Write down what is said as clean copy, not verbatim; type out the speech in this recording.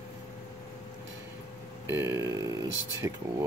is take a look.